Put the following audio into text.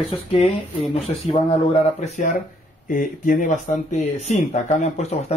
Eso es que no sé si van a lograr apreciar, tiene bastante cinta. Acá le han puesto bastante.